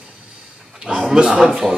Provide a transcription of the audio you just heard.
Also nur eine Handvoll.